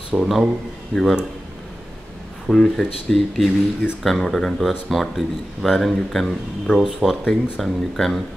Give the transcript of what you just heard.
So now your full HD TV is converted into a smart TV, wherein you can browse for things and you can